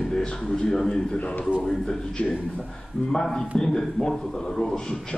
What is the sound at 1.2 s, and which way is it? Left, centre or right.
Speech, left.